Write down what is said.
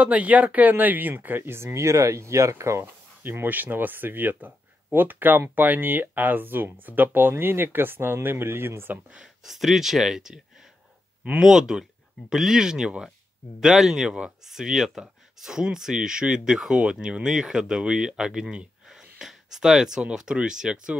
Одна яркая новинка из мира яркого и мощного света от компании Azum в дополнение к основным линзам. Встречайте! Модуль ближнего, дальнего света с функцией еще и ДХО, дневные ходовые огни. Ставится он во вторую секцию.